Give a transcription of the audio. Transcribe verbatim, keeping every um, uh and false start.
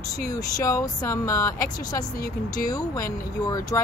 To show some uh, exercises that you can do when you're driving.